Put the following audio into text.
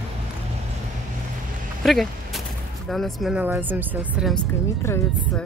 Прыгай. Danas mi nalazimся u Sremskoj Mitrovici.